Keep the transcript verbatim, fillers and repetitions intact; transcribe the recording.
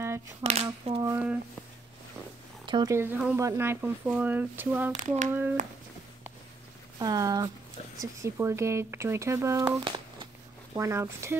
One out of four. Tilted home button iPhone four, two out of four. Uh, sixty-four gig Joy Turbo, one out of two.